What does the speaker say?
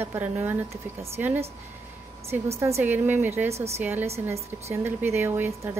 Para nuevas notificaciones. Si gustan seguirme en mis redes sociales, en la descripción del video voy a estar.